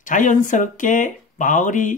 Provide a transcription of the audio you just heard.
자연스럽게 마을이